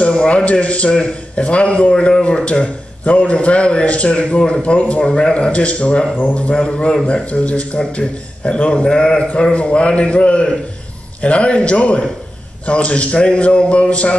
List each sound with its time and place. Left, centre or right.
0.0 s a sound: left
0.5 s a man's voice: left
7.3 s a man's voice: left